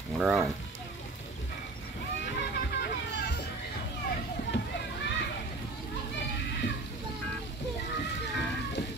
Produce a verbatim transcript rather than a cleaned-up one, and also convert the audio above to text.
On her own.